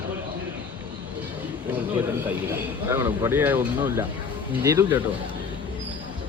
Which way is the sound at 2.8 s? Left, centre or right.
Centre.